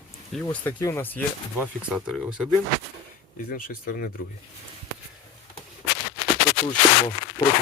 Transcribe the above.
І ось такі у нас є два фіксатори. Ось один і з іншої сторони другий. Прокручуємо проти.